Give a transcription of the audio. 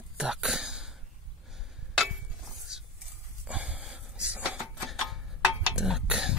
Так. Так.